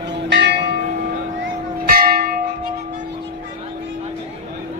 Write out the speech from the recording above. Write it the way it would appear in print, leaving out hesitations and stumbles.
(no speech)